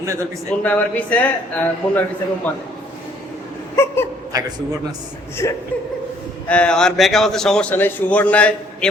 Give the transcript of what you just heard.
মুন্না আমার পিছে, মুন্নার পিছে রুম্মান। থাকে সুবর্ণ। আর ব্যাকআপ আছে, সমস্যা নেই। সুবর্ণায়।